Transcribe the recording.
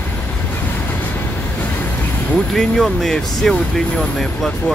Удлиненные, все удлиненные платформы.